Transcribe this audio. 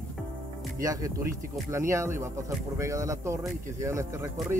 viaje turístico planeado y va a pasar por Vega de la Torre y que hicieran este recorrido.